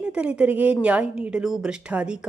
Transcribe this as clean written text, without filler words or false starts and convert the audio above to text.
ದಲಿತರಿಗೆ ನ್ಯಾಯ ನೀಡಲು ಭ್ರಷ್ಟಾಧಿಕಾರಿ.